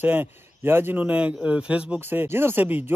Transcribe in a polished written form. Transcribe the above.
हैं या जिन्होंने फेसबुक से, जिधर से भी जो।